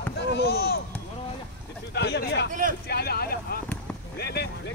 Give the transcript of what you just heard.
भैया भैया। आजा आजा, ले ले।